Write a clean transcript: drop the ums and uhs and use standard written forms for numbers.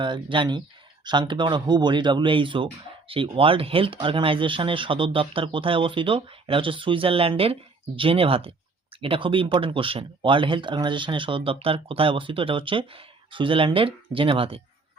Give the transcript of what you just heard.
জানি, সংক্ষেপে আমরা হু বলি, WHO। সেই ওয়ার্ল্ড হেলথ অর্গানাইজেশনের সদর দপ্তর কোথায় অবস্থিত? এটা হচ্ছে সুইজারল্যান্ডের জেনেভাতে। এটা খুবই important question. World health অর্গানাইজেশনের সদর দপ্তর কোথায় অবস্থিত? এটা হচ্ছে সুইজারল্যান্ডের জেনেভাতে।